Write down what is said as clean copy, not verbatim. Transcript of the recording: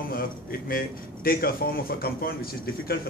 It may take a form of a compound which is difficult for